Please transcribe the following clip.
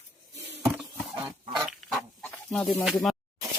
മതി മതി.